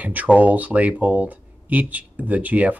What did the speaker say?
Controls labeled. Each the GF.